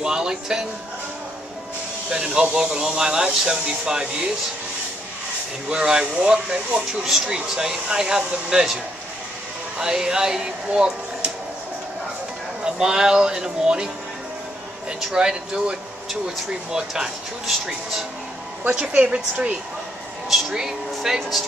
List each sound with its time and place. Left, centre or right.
0.0 s a sound: centre
2.0 s speech: centre
5.7 s speech: centre
9.8 s speech: centre
12.6 s speech: centre
15.1 s speech: centre
18.7 s speech: right
20.2 s speech: centre